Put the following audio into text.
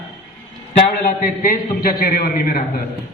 त्यावेळेला ते तेज तुमच्या चेहऱ्यावर नेहमी राहतं.